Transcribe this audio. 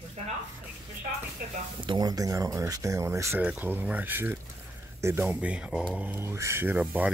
The one thing I don't understand when they say that clothing rack shit, it don't be, oh shit, a body.